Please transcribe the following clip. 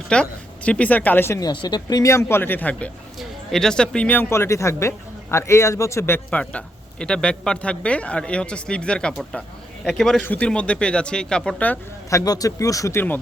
একটা থ্রি পিসের কালেকশন নিয়ে আসছে। এটা প্রিমিয়াম কোয়ালিটি থাকবে, এই ড্রেসটা প্রিমিয়াম কোয়ালিটি থাকবে। আর এই আসবে হচ্ছে ব্যাক পার্টটা, এটা ব্যাক পার্ট থাকবে। আর এই হচ্ছে স্লিভসের কাপড়টা, একেবারে সুতির মধ্যে পেয়ে যাচ্ছে। এই কাপড়টা থাকবে হচ্ছে পিওর সুতির মধ্যে।